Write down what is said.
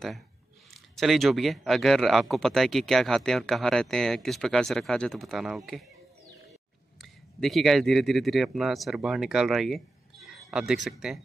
है। चलिए जो भी है, अगर आपको पता है कि क्या खाते हैं और कहाँ रहते हैं, किस प्रकार से रखा जाए तो बताना। ओके, देखिए गाइस धीरे धीरे धीरे अपना सर बाहर निकाल रहा है ये, आप देख सकते हैं।